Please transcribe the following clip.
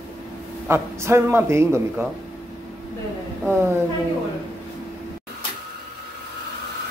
아, 살만 베인 겁니까? 네네. 아이고. 8개월.